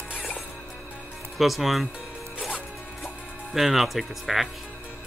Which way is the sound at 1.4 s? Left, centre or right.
Centre.